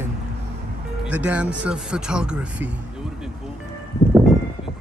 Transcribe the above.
The dance of photography. It would have been cool.